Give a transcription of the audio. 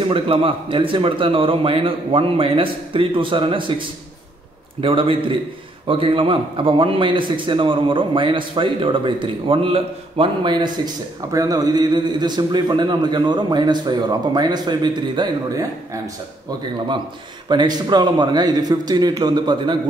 எடுக்கலாமா? எல்சிஎம் எடுத்தால் என்ன வரும்? -1 minus 3 2 sir என்ன 6 divide by 3. ஓகேங்களாமா? அப்போ 1 மைனஸ் 6 என்ன வரும்? -5 divide by 3. 1ல் 1 மைனஸ் 6. அப்போ வந்து இது சிம்பிளை பண்ணி நம்மளுக்கு என்ன வரும்? -5 வரும். அப்போ -5 பை 3 தான் இதனுடைய ஆன்சர். ஓகேங்களாமா? இப்போ நெக்ஸ்ட் ப்ராப்ளம் பாருங்க. இது ஃபிஃப்த் யூனிட்ல வந்து பார்த்தீங்கன்னா.